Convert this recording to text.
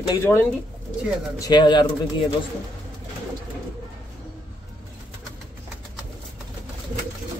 कितने की जोड़ इनकी? 6000 रुपये की है दोस्तों।